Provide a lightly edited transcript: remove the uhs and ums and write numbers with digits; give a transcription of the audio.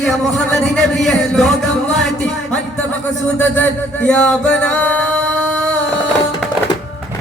മുഹമ്മദ് നബിയെ ലോകം വാഴ്ത്തി. അന്ത മഖസൂദതൻ യാ ബനാ.